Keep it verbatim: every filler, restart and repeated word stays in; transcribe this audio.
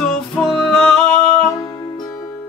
Awful long.